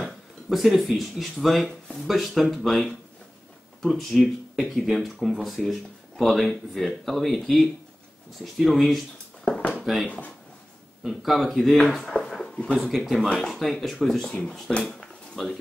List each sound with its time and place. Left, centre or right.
0.5 s speech: centre
9.6 s a sound: left
10.0 s speech: left
11.1 s speech: centre
13.3 s speech: centre